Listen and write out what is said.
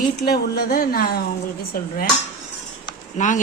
வீட்டில் உள்ளதை நான் உங்களுக்கு சொல்கிறேன். நாங்கள்.